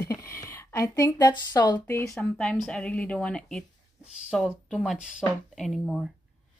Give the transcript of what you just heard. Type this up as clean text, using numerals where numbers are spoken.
I think that's salty. Sometimes I really don't want to eat salt, too much salt anymore.